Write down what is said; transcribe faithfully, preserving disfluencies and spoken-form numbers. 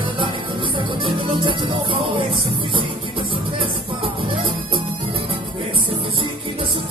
Esse fusil qui ne se taise pas. Esse fusil qui ne se